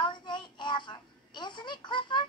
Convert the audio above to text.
Holiday ever, isn't it, Clifford?